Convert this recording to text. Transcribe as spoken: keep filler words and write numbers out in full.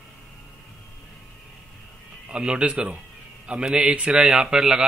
अब नोटिस करो, अब मैंने एक सिरा यहाँ पर लगा।